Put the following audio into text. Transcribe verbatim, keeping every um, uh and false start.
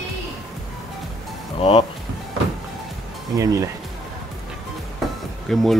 Đó, anh em nhìn này, cây môi.